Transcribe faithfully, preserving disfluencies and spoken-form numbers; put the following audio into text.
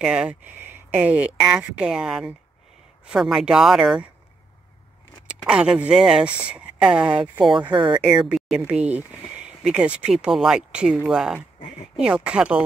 A, a Afghan for my daughter out of this uh, for her Airbnb, because people like to, uh, you know, cuddle.